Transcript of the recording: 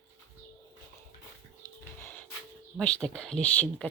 Бачите, як ліщинка.